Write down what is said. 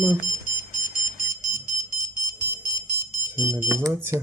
Сигналізація.